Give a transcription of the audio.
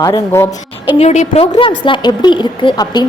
பாருங்கோ. எங்களுடைய ப்ரோக்ராம்ஸ்லாம் எப்படி இருக்குது அப்படின்னு.